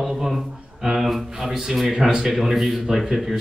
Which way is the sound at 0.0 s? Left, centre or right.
Centre.